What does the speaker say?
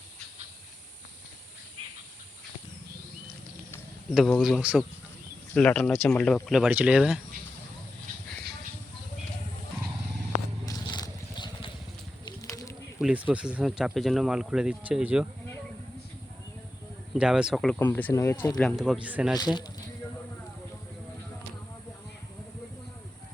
তো box box লাটানো আছে, মালটা খুলে বাড়ি চলে যাবে। পুলিশ প্রশাসনের চাপের জন্য মাল খুলে দিচ্ছে। এই যে যাবে সকল কম্পিটিশন হয়েছে, গ্রাম থেকে অবজেকশন আছে।